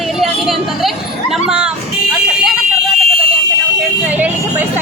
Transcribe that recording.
ಎಲ್ಲಿ ಆಗಿದೆ ಅಂತಂದರೆ ನಮ್ಮ ಕಲ್ಯಾಣ ಕರ್ನಾಟಕದಲ್ಲಿ ಅಂತ ನಾವು ಹೇಳಲಿಕ್ಕೆ ಬಯಸ್ತಾ.